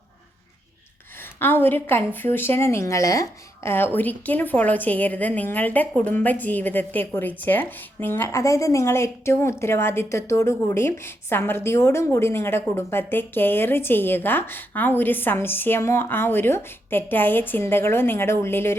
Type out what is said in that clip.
ആ ഒരു കൺഫ്യൂഷനെ നിങ്ങൾ ഒരിക്കലും ഫോളോ ചെയ്യരുത്. നിങ്ങളുടെ കുടുംബ ജീവിതത്തെക്കുറിച്ച് നിങ്ങൾ, അതായത് നിങ്ങൾ ഏറ്റവും ഉത്തരവാദിത്വത്തോടു കൂടിയും സമൃദ്ധിയോടും കൂടി നിങ്ങളുടെ കുടുംബത്തെ കെയർ ചെയ്യുക. ആ ഒരു സംശയമോ ആ ഒരു തെറ്റായ ചിന്തകളോ നിങ്ങളുടെ ഉള്ളിലൊരു